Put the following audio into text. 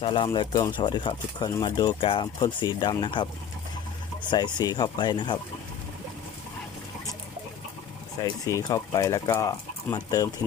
สลามอะลัยกุมสวัสดีครับทุกคนมาดูการพ่นสีดำนะครับ ใส่สีเข้าไปนะครับ ใส่สีเข้าไปแล้วก็มาเติมที่